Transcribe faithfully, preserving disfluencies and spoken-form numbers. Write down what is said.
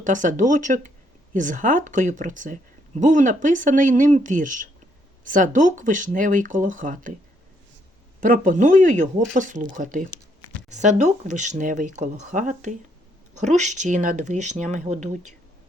Та садочок, і згадкою про це був написаний ним вірш «Садок вишневий коло хати». Пропоную його послухати. Садок вишневий коло хати, хрущі над вишнями гудуть.